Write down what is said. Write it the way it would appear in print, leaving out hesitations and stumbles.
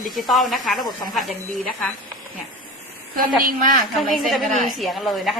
ดิจิตอลนะคะ ระบบสัมผัสอย่างดีนะคะ เนี่ย เครื่องนิ่งมาก เครื่องนี้ก็จะไม่มีเสียงเลยนะคะ